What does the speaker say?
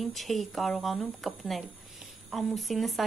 Չէի կարողանում կպնել։ Ամուսինս։